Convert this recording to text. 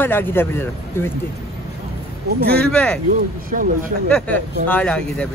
Hala gidebilirim. Ümitliyim. O mu Gülme. Yok inşallah inşallah. Hala gidebilirim.